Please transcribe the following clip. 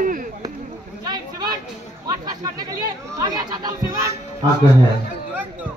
আজ্ঞা হ্যাঁ।